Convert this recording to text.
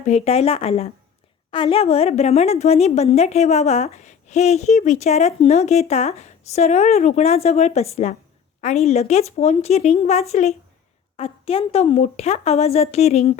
भेटायला आला. आल्यावर भ्रमणध्वनी बंद ठेवावा हेही विचारात न घेता सरळ रुग्णाजवळ बसला आणि लगेच फोनची रिंग वाजले. अत्यंत मोठ्या आवाजातली रिंग.